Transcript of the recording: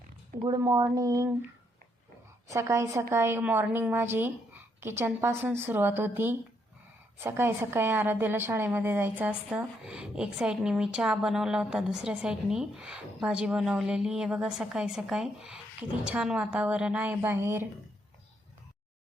Good morning. सकाळी सकाळी morning माझी किचनपासून सुरुवात होती. सकाळी सकाळी आराध्याला शाळेमध्ये जायचं असतं. एक साईडनी मी चहा बनवला होता, दुसऱ्या साईडनी भाजी बनवलेली आहे. बघा, सकाळी सकाळी किती छान वातावरण आहे बाहेर.